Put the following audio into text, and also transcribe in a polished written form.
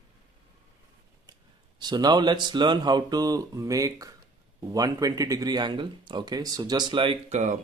So now let's learn how to make 120 degree angle. Okay, so just like